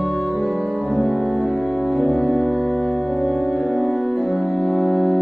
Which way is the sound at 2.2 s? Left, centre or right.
Centre.